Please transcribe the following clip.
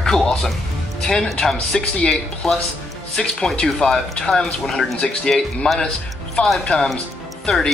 Cool, awesome. 10 times 68 plus 6.25 times 168 minus 5 times 30.